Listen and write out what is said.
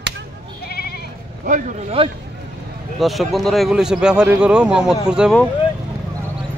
দর্শক বন্ধুরা, এগুলি হচ্ছে ব্যাপারী গরু, মোহাম্মদপুর যাব।